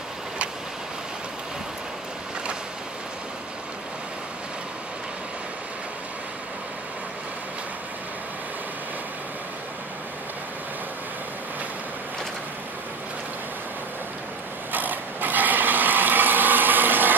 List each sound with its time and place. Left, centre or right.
14.7 s ratchet: right